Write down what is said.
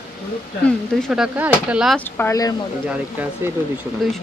200 টাকা। আর একটা লাস্ট পার্লের মধ্যে। এই যে আরেকটা আছে, এটাও 200 টাকা। 200।